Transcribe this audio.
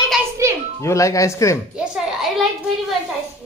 Like ice cream. You like ice cream? Yes, I like very much ice cream.